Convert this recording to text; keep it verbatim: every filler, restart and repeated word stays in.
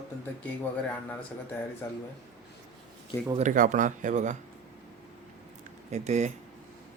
नंतर केक वगैरे आणणार, सगळं तयारी चालू आहे. केक वगैरे कापणार. हे बघा इथे.